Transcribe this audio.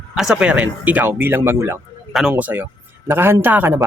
As a parent, ikaw bilang magulang, tanong ko sa'yo, nakahanda ka na ba?